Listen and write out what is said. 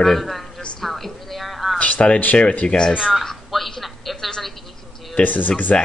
Rather than just how angry they are. Just thought I'd share with you guys. What you can, if there's anything you can do. This is exactly.